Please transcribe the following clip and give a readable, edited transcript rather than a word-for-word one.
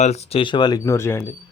చేసే వాళ్ళు ఇగ్నోర్ చేయండి.